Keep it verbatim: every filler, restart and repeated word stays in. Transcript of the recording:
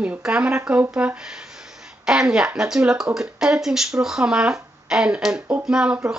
Nieuwe camera kopen. En ja, natuurlijk ook een editingsprogramma en een opnameprogramma.